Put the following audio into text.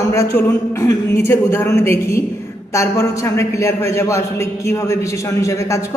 আমরা চলুন নিচের উদাহরণে দেখি, তারপর হচ্ছে আমরা ক্লিয়ার হয়ে যাব আসলে কিভাবে বিশেষণ হিসেবে কাজ।